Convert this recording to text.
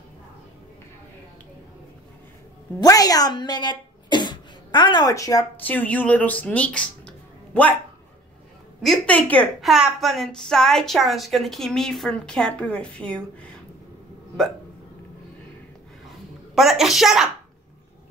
Wait a minute! I know what you're up to, you little sneaks. What? You think your have fun inside challenge is gonna keep me from camping with you? But shut up!